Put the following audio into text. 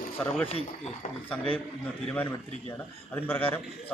സർവകക്ഷി സംഘം ഇന്ന് തീരുമാനമെടുത്തിരിക്കുകയാണ്. അതിൻ പ്രകാരം.